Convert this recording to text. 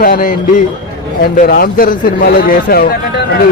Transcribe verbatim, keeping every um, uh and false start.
Fan అయ్యింది and Ram Charan సినిమాలో చేసావు అండ్.